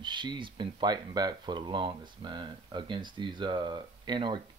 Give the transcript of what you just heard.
She's been fighting back for the longest, man, against these